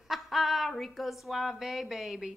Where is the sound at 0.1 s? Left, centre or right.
Centre.